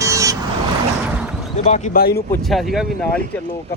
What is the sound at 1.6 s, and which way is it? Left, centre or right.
Speech, left.